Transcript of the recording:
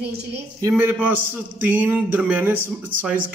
ये मेरे पास 3 दरमियाने साइज।